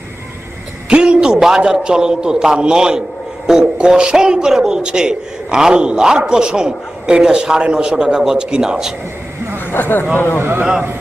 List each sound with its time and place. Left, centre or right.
0.9 s a man's voice: centre
9.7 s speech: left
10.6 s a man's voice: right